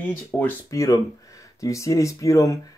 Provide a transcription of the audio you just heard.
Or sputum. Do you see any sputum?